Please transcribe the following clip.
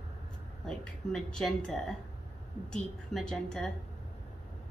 Like magenta, deep magenta.